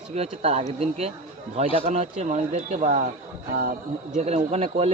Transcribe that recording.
হচ্ছে তার আগের দিনকে ভয় দেখানো হচ্ছে মানুষদেরকে, বা যেখানে ওখানে করলে।